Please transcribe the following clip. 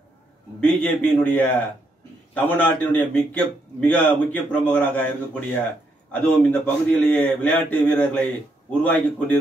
பிஜேபியினுடைய தமிழ்நாட்டினுடைய மிக முக்கிய பிரமுகராக இருக்கக்கூடிய, அதுவும் இந்த பகுதியிலேயே விளையாட்டு வீரர்களை உருவாக்கி கொண்டிருக்கும்.